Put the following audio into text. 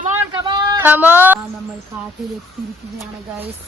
നമ്മൾ കാട്ടിലെത്തിയിരിക്കുകയാണ് ഗൈസ്.